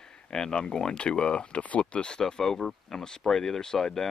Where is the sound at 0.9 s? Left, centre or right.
Left.